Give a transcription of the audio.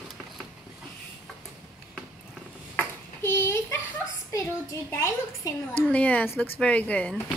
Here's the hospital. Do they look similar? Yes, looks very good.